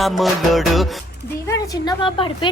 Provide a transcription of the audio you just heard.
దీవాడ చిన్న బాబు పడిపోయి.